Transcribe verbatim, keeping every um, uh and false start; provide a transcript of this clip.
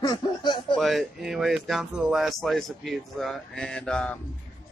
But anyways, down to the last slice of pizza, and um,